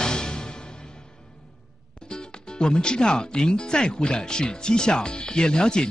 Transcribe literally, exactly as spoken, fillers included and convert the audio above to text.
我们知道您在乎的是绩效，也了解。